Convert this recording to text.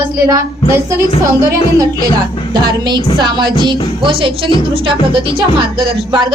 असलेला, नैसर्गिक सौंदर्याने नटलेला, धार्मिक, सामाजिक व शैक्षणिकदृष्ट्या प्रगतीच्या मार्ग.